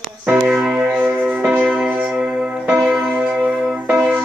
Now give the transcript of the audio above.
(no speech)